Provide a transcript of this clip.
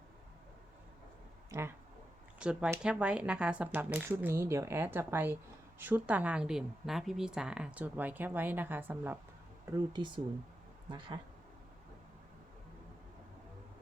อ่ะ จดไว้แคปไว้นะคะสำหรับในชุดนี้เดี๋ยวแอดจะไปชุดตารางเด่นนะพี่ๆจ๋าอ่ะจดไว้แคปไว้นะคะสำหรับรูดที่0นะคะ